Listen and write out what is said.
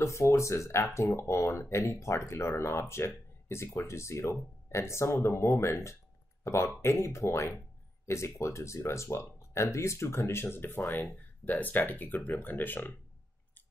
The forces acting on any particle or an object is equal to 0, and sum of the moment about any point is equal to 0 as well. And these two conditions define the static equilibrium condition.